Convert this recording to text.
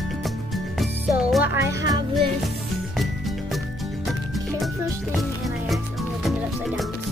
So I have this Carefresh thing and I accidentally opened it upside down.